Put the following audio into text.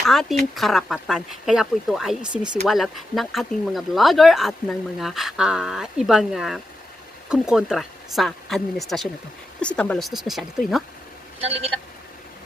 Ating karapatan. Kaya po ito ay isinisiwalat ng ating mga vlogger at ng mga ibang kumukontra sa administrasyon na ito. Ito si Tambaloslos masyado ito, eh, no? Ng limita.